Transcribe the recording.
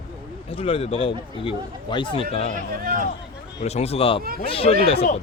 해줄라 했는데 너가 여기 와 있으니까 원래 정수가 쉬어준다 했었거든.